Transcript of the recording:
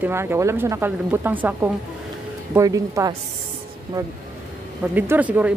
Timan kay wala man siya nakabutang sa akong boarding pass. Mag didto ra siguro.